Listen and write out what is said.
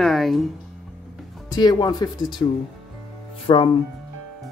9 TA-152 from